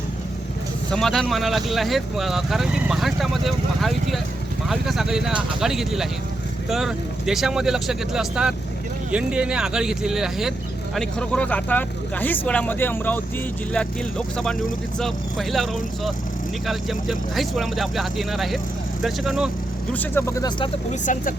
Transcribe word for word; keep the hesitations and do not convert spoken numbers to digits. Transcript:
समाधान मानावं लागलेलं आहे, कारण की महाराष्ट्रामध्ये महायुती महाविकास आघाडीनं आघाडी घेतलेली आहे, तर देशामध्ये लक्ष घेतलं असता एन डी एने आघाडी घेतलेली आहेत. आणि खरोखरच आता काहीच वेळामध्ये अमरावती जिल्ह्यातील लोकसभा निवडणुकीचं पहिल्या राऊंडचं निकाल जेमतेम काहीच वेळामध्ये आपल्या हाती येणार आहेत. दर्शकांनो, दृश्य जर बघत असला तर पोलिसांचा.